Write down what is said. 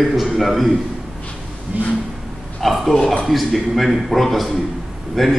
Περίπτωση δηλαδή αυτή η συγκεκριμένη πρόταση δεν